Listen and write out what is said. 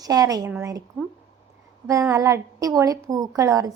Share ചെയ്യുന്നതായിരിക്കും. അപ്പോൾ നല്ല അടിപൊളി പൂക്കൾ.